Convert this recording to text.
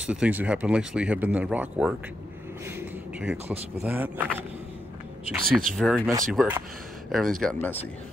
The things that happened lately have been the rock work. Try to get a close up of that. As you can see, it's very messy work. Everything's gotten messy.